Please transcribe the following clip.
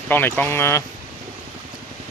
Con này con.